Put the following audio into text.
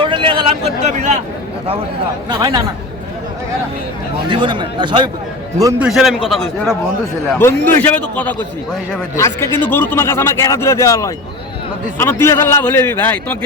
লাভ করতে হবে না। না ভাই, না না, জীবনে না, সবই বন্ধু হিসেবে আমি কথা কইছি। এটা বন্ধু ছিলাম। বন্ধু হিসেবে তো কথা কইছি। ওই হিসেবে দে। আজকে কিন্তু গরু তোমার কাছে আমাকে 1000 দেওয়া লয়, আমার 2000 লাভ হলে ভাই তোমাকে।